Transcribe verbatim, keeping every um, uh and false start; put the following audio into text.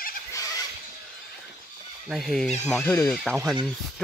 Đây thì mọi thứ đều được tạo hình.